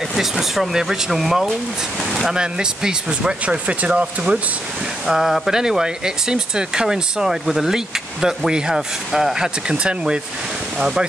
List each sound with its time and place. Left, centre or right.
0.2 s speech: centre; by 4.4 s right
5.0 s speech: centre